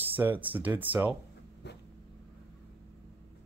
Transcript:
Sets did sell.